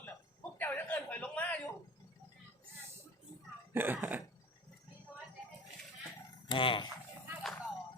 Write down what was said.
พวกเจ้ายังเอินข่อยลงมาอยู่ แหม